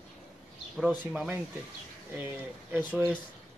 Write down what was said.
Próximamente, eso es.